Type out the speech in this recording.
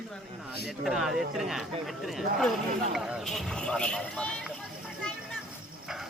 அது எடுத்துருங்க, அது எடுத்துருங்க, எடுத்துருங்க.